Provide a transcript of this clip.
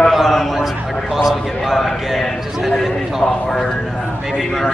By him once, I could possibly get by him again. Just had to hit the top hard and maybe run.